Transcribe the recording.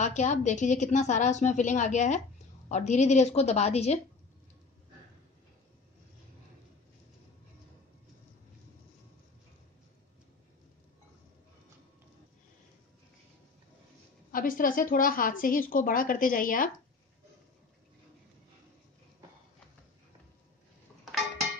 के आप देख लीजिए कितना सारा उसमें फिलिंग आ गया है और धीरे धीरे इसको दबा दीजिए। अब इस तरह से थोड़ा हाथ से ही इसको बड़ा करते जाइए आप।